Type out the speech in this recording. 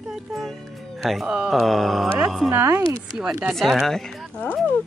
Hi. Oh, that's nice. You want Dada? Say hi. Oh.